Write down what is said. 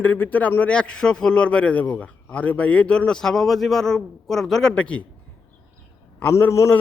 এর ভিতরে আপনার 100 ফলোয়ার বাইরে যাবো গা। আরে ভাই, এই ধরনের ছাপাবাজি করার দরকারটা কি? আপনার মনে?